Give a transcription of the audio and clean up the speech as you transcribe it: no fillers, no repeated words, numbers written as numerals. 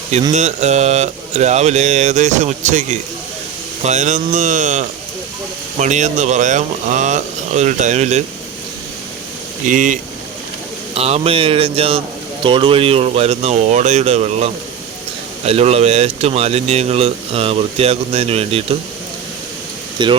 ഇന്ന് രാവിലെ ഏകദേശം ഉച്ചയ്ക്ക് 11 മണിയെന്ന് പറയാം. ആ ഒരു ടൈമിൽ ഈ ആമയിഴഞ്ചാൻ തോട് വഴി വരുന്ന ഓടയുടെ വെള്ളം, അതിലുള്ള വേസ്റ്റ് മാലിന്യങ്ങൾ വൃത്തിയാക്കുന്നതിന് വേണ്ടിയിട്ട്.